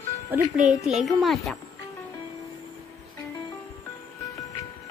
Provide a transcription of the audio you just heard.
ഒരു പ്ലേറ്റിലേക്ക് മാറ്റാം.